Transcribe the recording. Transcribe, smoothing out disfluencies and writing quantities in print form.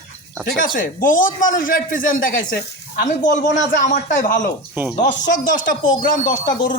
ঠিক আছে, বহুত মানুষ রেড ফ্রিজিয়ান দেখাইছে, আমি বলবো না যে আমারটাই ভালো। দর্শক 10টা প্রোগ্রাম 10টা গরু।